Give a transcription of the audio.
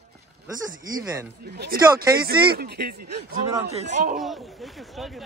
This is even. Let's go, Casey. Zoom in on Casey. Oh.